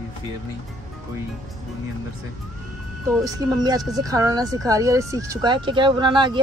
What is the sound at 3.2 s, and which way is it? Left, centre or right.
Speech, centre.